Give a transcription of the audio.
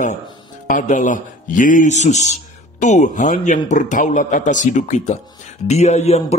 adalah Yesus, Tuhan yang berdaulat atas hidup kita. Dia yang